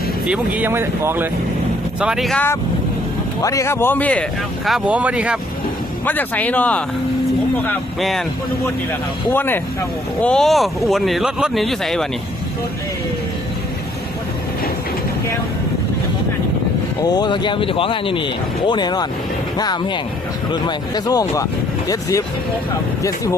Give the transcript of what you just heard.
สีเมื่อกี้ยังไม่ออกเลย สวัสดีครับ สวัสดีครับผมพี่ ครับผมสวัสดีครับ มาจากไสเนาะ ผมบ่ครับ แมน คนอุบลนี่แหละครับ อุบลนี่ ครับผม โอ้อุบลนี่รถนี่อยู่ไสวะนี่ รถไอ้คนแก้วเจ้าของงานอยู่นี่ โอ้สแกนมีเจ้าของงานอยู่นี่ โอ้แน่นอนงามแห้งรถใหม่แต่สมงก็70 16ครับ 76